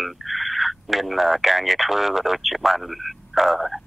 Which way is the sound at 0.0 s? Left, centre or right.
Centre.